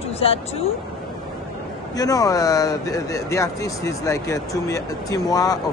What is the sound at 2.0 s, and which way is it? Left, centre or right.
Speech, centre.